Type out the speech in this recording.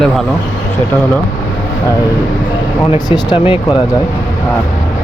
ভালো, সেটা হলো অনেক সিস্টেমে করা যায়। আর।